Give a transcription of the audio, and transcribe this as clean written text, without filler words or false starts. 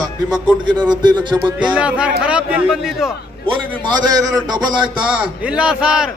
ನಿಮ್ಮ ಅಕೌಂಟ್ಗೆ ಏನಾದ್ರು 15 ಲಕ್ಷ ಬಂತ? ಇಲ್ಲ ಸರ್, ಖರಾಬ್ ಬಿಲ್ ಬಂದಿದ್ದು. ಓಲಿ ನಿಮ್ಮ ಆದಾಯ ಏನಾದ್ರು ಡಬಲ್ ಆಯ್ತಾ? ಇಲ್ಲ ಸರ್.